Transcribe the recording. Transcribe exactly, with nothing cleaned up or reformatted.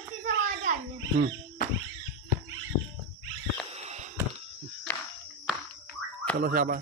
आवाज आ रही है। हम्म चलो शाबाश।